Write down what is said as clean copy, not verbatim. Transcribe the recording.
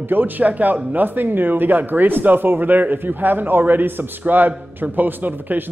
Go check out Nothing New. They got great stuff over there. If you haven't already, subscribe, turn post notifications